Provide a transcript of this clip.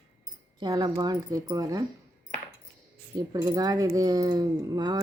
చాలా బాగుంటుంది కూర. ఇప్పుడు కాదు, ఇది మామూలు.